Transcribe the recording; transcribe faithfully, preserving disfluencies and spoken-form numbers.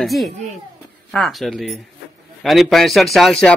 जी हाँ। चलिए, यानी पैंसठ साल से आप।